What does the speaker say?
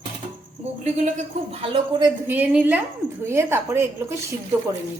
গুগলিগুলোকে খুব ভালো করে ধুয়ে নিলাম, ধুয়ে তারপরে এগুলোকে সিদ্ধ করে নিলাম।